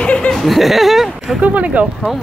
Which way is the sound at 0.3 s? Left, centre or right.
Centre.